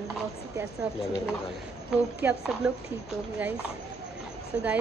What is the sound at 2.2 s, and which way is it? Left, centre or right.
Speech, centre.